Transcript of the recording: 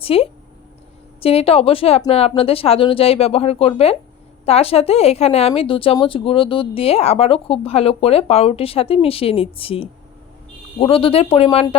চিনিটা অবশ্যই আপনারা আপনাদের স্বাদ অনুযায়ী ব্যবহার করবেন। তার সাথে এখানে আমি 2 চামচ গুঁড়ো দুধ দিয়ে আবারও খুব ভালো করে পাউরুটির সাথে মিশিয়ে নিচ্ছি। গুঁড়ো দুধের পরিমাণটা।